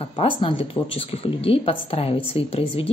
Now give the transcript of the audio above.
Опасно для творческих людей подстраивать свои произведения.